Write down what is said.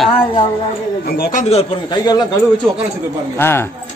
அங்க உட்காந்துருக்காரு பாருங்க, கைகாலெல்லாம் கழுவு வச்சு உட்கார வச்சிருக்காரு பாருங்க.